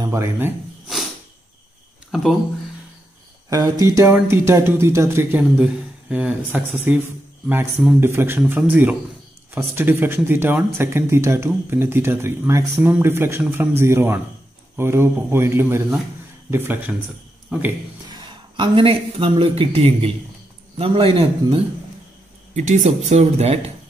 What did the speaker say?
ഞാൻ പറയുന്നത്. അപ്പോൾ theta 1, theta 2, theta 3 ഒക്കെയാണ് എന്ത്? Successive maximum deflection from zero. First deflection theta 1, second theta 2, പിന്നെ theta 3. Maximum deflection from zero ആണ് ഓരോ പോയിന്റിലും വരുന്ന ഡിഫ്ലക്ഷൻസ്. ഓക്കെ, അങ്ങനെ നമ്മൾ കിട്ടിയെങ്കിൽ നമ്മൾ അതിനകത്ത് നിന്ന് it is observed that.